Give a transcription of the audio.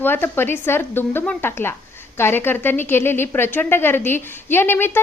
परिसर दुमदुमून टाकला. कार्यकर्त्यांनी केलेली प्रचंड गर्दी या निमित्त.